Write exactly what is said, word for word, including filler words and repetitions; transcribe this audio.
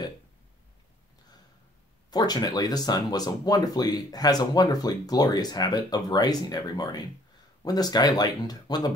Fortunately, the sun was a wonderfully has a wonderfully glorious habit of rising every morning. When the sky lightened, when the